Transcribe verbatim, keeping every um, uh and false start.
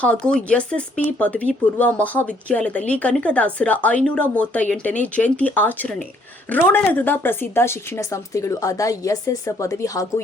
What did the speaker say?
ಹಾಗೂ ಎಸ್ಎಸ್ಪಿ ಪದವಿ ಪೂರ್ವ ಮಹಾವಿದ್ಯಾಲಯದಲ್ಲಿ ಕನಕದಾಸರ ಐನೂರ ಮೂವತ್ತ ಎಂಟನೇ ಜಯಂತಿ ಆಚರಣೆ. ರೋಣನಗರದ ಪ್ರಸಿದ್ಧ ಶಿಕ್ಷಣ ಸಂಸ್ಥೆಗಳು ಆದ ಎಸ್ಎಸ್ ಪದವಿ ಹಾಗೂ.